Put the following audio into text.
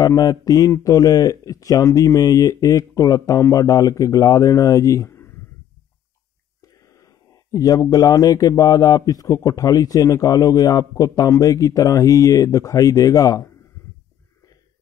करना है, 3 तोले चांदी में ये 1 तोला तांबा डाल के गला देना है जी। जब गलाने के बाद आप इसको कोठाली से निकालोगे, आपको तांबे की तरह ही ये दिखाई देगा।